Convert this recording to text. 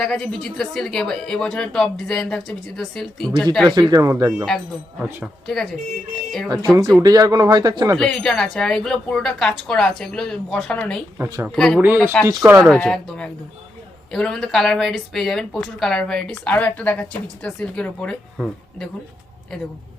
দেখাচ্ছি বিচিত্রা সিল্ক, এবছরের top design থাকছে বিচিত্রা সিল্ক, তিন চারটে বিচিত্রা সিল্কের মধ্যে একদম। একদম। আচ্ছা। ঠিক আছে, এরকম আর চুমকি উঠে যাওয়ার কোনো ভয় থাকছে না তো? উঠলে রিটার্ন আছে। আর এগুলো পুরোটা কাজ করা আছে, এগুলো বসানো নেই। আচ্ছা, ঠিক আছে, পুরোটা কাজ পুরোপুরি স্টিচ করা রয়েছে। হ্যাঁ, একদম একদম। এগুলোর মধ্যে কালার ভ্যারাইটিস পেয়ে যাবেন, প্রচুর কালার ভ্যারাইটিস। আরো একটা দেখাচ্ছি বিচিত্রা সিল্কের উপরে। দেখুন, এই দেখুন।